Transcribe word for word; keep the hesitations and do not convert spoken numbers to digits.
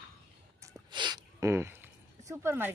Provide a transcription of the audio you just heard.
ಹ್ಞೂ. Super market.